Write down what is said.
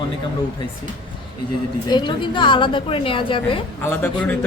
অনেক আমরা উঠাইছি। এই যে ডিজাইন, এগুলো কিন্তু আলাদা করে নেওয়া যাবে। আলাদা করে নিতে।